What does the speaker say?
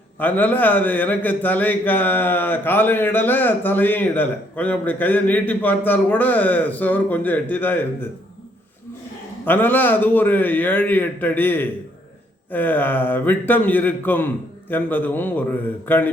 அதனால் அது எனக்கு தலை காலும் இடலை, தலையும் இடலை. கொஞ்சம் அப்படி கையை நீட்டி பார்த்தால் கூட சுவர் கொஞ்சம் எட்டி தான் இருந்தது. அதனால் அது ஒரு 7-8 அடி விட்டம் இருக்கும் என்பதும் ஒரு கணிப்பு.